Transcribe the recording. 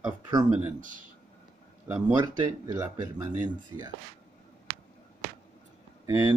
of Permanence. La muerte de la permanencia. And